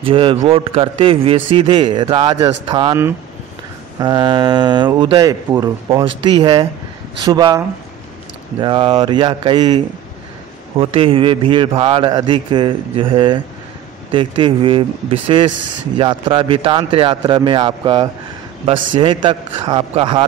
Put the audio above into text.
जो है वोट करते हुए सीधे राजस्थान उदयपुर पहुंचती है सुबह। और यह कई होते हुए भीड़ भाड़ अधिक जो है देखते हुए विशेष यात्रा वृत्तांत यात्रा में आपका बस यहीं तक आपका।